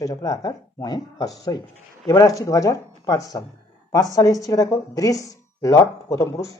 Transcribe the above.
জফলা আকার ময়ে হস্যই। এবার আসছি 2005 সাল। 5 সালে এসেছিল দেখো দৃশ লট প্রথম পুরুষ।